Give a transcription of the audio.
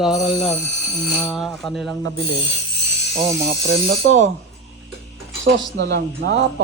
Daral lang ang mga kanilang nabili. Oh, mga prem na to. Sauce na lang.